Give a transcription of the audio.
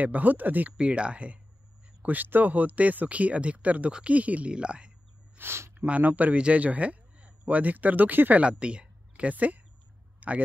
बहुत अधिक पीड़ा है, कुछ तो होते सुखी अधिकतर दुख की ही लीला है। मानव पर विजय जो है वो अधिकतर दुख ही फैलाती है। कैसे, आगे।